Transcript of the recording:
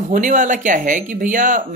होने वाला क्या है कि भैया।